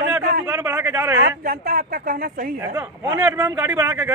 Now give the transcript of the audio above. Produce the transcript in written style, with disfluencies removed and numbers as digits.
8:45 में दुकान बढ़ा के जा रहे हैं। आप जनता आपका कहना सही है। 7:45 में हम गाड़ी बढ़ा के गए।